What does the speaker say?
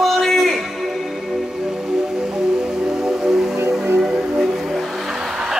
に。